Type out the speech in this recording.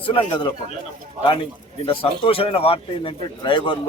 కదలకుండా. కానీ దీంట్లో సంతోషమైన వార్త ఏంటంటే డ్రైవర్లు.